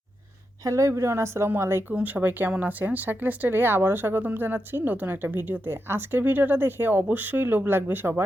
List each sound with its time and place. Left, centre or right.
0.6 s speech: right
2.0 s speech: right